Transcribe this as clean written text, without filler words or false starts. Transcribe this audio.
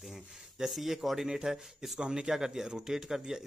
हैं। जैसे ये कोऑर्डिनेट है, इसको हमने क्या कर दिया, रोटेट कर दिया।